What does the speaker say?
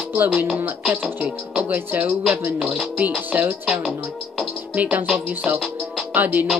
Blowing on that kettle tree. Upgrade so Revenoid, beat so Terranoid. Make downs of yourself. I do not.